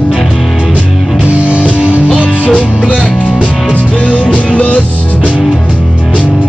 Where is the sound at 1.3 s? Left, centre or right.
Right.